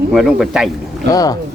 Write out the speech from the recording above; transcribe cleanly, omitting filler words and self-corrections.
หัวลงไปใต้ เออ